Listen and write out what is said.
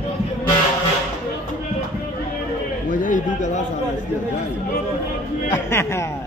Mwenye hii duka sasa anasikia gani?